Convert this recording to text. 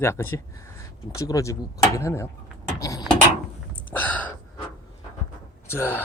약간씩 좀 찌그러지고 그러긴 하네요. 자.